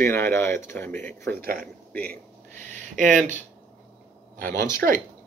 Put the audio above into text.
Seeing eye to eye at the time being, for the time being. And I'm on strike.